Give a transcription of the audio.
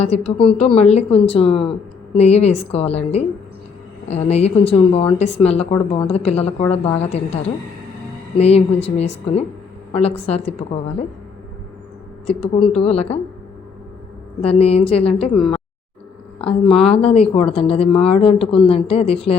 తిప్పుకుంటూ మళ్ళీ కొంచెం నెయ్యి వేసుకోవాలండి. నెయ్యి కొంచెం బాగుంటే స్మెల్ కూడా బాగుంటుంది, పిల్లలు కూడా బాగా తింటారు. నెయ్యి కొంచెం వేసుకుని మళ్ళీ ఒకసారి తిప్పుకోవాలి. తిప్పుకుంటూ అలాగా దాన్ని ఏం చేయాలంటే అది మాడనీయకూడదండి. అది మాడు అంటుకుందంటే అది.